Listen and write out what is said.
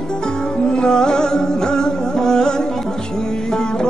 Nanay.